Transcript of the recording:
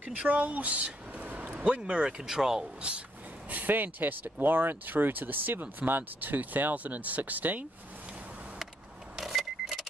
Controls, wing mirror controls. Fantastic warrant through to the 7th month 2016.